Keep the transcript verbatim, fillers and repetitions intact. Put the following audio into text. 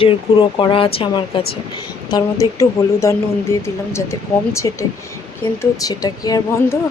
গুঁড়ো করা আছে আমার কাছে, তার মধ্যে একটু হলুদ আর নুন দিয়ে দিলাম যাতে কম ছেটে, কিন্তু সেটা কি আর বন্ধ।